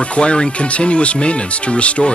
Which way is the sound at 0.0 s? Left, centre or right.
Left.